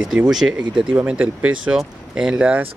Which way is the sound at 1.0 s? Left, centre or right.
Centre.